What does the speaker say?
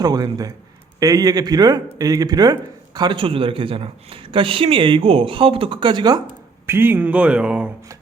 라고 됐는데 A에게 B를, A에게 B를 가르쳐주다 이렇게 되잖아. 그러니까 him이 A고 how부터 끝까지가 B인 거예요.